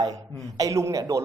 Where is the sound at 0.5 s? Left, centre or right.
Right.